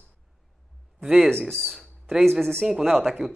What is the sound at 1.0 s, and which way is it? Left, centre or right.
Speech, centre.